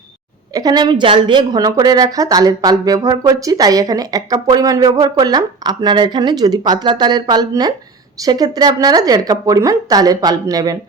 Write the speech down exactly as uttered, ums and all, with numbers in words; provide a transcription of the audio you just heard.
এখানে আমি জাল দিয়ে ঘন করে রাখা তালের পাল্প ব্যবহার করছি, তাই এখানে এক কাপ পরিমাণ ব্যবহার করলাম। আপনারা এখানে যদি পাতলা তালের পাল্প নেন, সেক্ষেত্রে আপনারা দেড় কাপ পরিমাণ তালের পাল্প নেবেন।